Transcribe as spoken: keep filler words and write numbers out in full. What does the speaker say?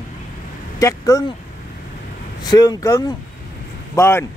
Chắc cứng, xương cứng, bền.